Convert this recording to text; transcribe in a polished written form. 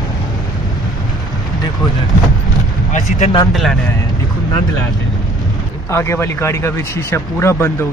देखो इधर, अस इधर नंद लैने आए हैं, देखो नंद लै दे। आगे वाली गाड़ी का भी शीशा पूरा बंद हो।